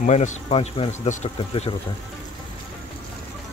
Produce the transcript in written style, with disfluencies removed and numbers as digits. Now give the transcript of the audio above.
-5 -10 तक टेम्परेचर होता है।